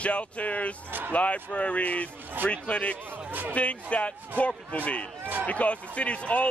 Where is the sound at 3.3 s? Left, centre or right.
Right.